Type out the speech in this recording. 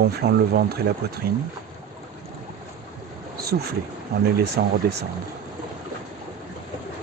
Gonflant le ventre et la poitrine. Soufflez en les laissant redescendre.